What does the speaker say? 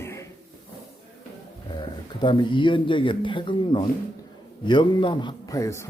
그 다음에 이언적의 태극론, 영남학파의.